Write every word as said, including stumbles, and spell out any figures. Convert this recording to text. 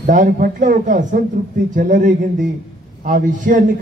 దాని పట్ల ఒక అసంతృప్తి చెలరేగింది. ఆ విషయాన్ని.